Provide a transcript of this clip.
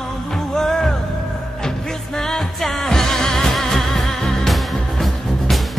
The world at Christmas time.